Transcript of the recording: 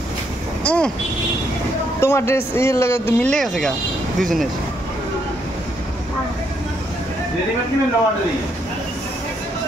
তোমার ড্রেস এই লাগে মিলে গেছে গা দুজনের। রেডিমেড কিনেন না অর্ডারই?